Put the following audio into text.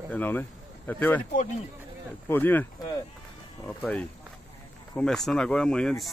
É não, né? É teu, é? De Podinho. É de Podinho, é? É. Opa aí. Começando agora amanhã de